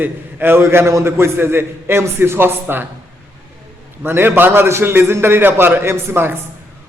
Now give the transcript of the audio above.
ওই গানের মধ্যে কইছে যে এমসি সস্তা, মানে বাংলাদেশের legendary wrapper MC max.